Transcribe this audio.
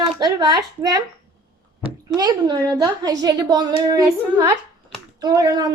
Adları var ve ne bunların adı? Ha, jelibonların resmi var. Oradan.